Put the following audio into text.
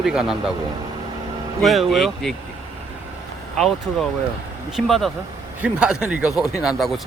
소리가 난다고. 왜요? 띡, 띡. 아웃가 왜요? 힘 받아서? 힘 받으니까 소리 난다고.